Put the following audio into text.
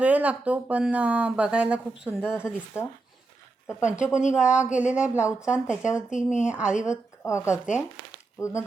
वेळ लागतो, पण बघायला खूप सुंदर असं दिसतं. तर पंचकोनी गळा केलेला आहे ब्लाऊजचा आणि त्याच्यावरती मी आरीवर्क करते पूर्ण.